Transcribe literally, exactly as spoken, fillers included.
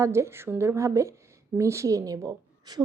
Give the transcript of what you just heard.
সুন্দরভাবে মিশিয়ে নেব।